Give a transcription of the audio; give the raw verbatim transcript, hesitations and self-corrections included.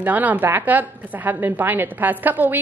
None on backup because I haven't been buying it the past couple weeks.